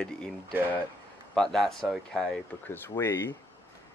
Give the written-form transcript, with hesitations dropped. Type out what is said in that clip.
In dirt, but that's okay because we